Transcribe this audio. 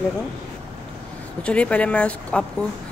तो चलिए पहले मैं आपको।